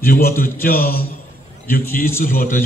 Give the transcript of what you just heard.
Yus ua tus coj, yus khi ib txwj hlua rau.